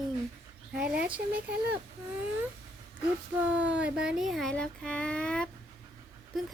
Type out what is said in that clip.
หายแล้วใช่ไหมคะลูก Good boy บาร์นี่หายแล้วครับ